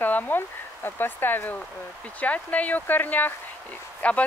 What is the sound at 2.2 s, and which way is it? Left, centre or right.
Speech, left.